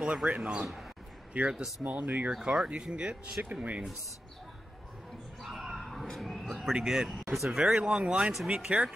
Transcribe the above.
Have written on. Here at the small New Year cart, you can get chicken wings. Look pretty good. There's a very long line to meet characters.